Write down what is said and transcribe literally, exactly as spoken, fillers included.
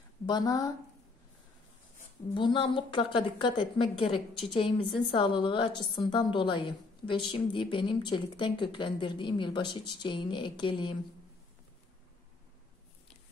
Bana buna mutlaka dikkat etmek gerek çiçeğimizin sağlığı açısından dolayı. Ve şimdi benim çelikten köklendirdiğim yılbaşı çiçeğini ekelim.